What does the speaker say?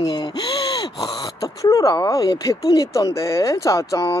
예. 아, 나 플로라. 예, 100분 있던데. 자, 짠.